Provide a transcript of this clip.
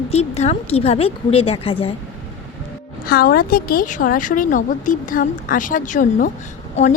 নবদ্বীপ ধাম কিভাবে ঘুরে দেখা যায়। হাওড়া থেকে সরাসরি নবদ্বীপ ধাম আসার জন্য অনেক।